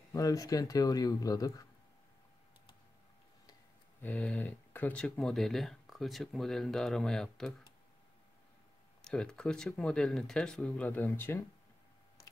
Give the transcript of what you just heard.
Sonra üçgen teoriyi uyguladık. Kılçık modeli. Kılçık modelinde arama yaptık. Evet, kılçık modelini ters uyguladığım için.